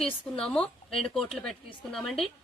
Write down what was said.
తీసుకున్నాము, 2 కోట్లు పెట్టి తీసుకున్నామండి.